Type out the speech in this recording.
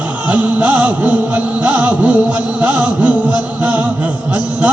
আল্লাহু আল্লাহু আল্লাহু আল্লাহ। আল্লাহ।